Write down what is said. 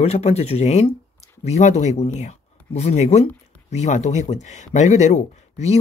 첫 번째 주제인 위화도 회군이에요. 무슨 회군? 위화도 회군. 말 그대로.